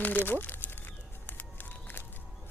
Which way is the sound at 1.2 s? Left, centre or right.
Left.